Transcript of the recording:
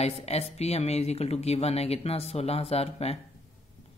SP हमें is equal to given है कितना, 16,000 रुपये।